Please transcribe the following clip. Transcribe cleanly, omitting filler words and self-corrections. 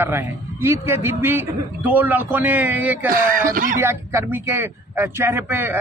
कर रहे हैं। ईद के दिन भी दो लड़कों ने एक मीडिया कर्मी के चेहरे पे।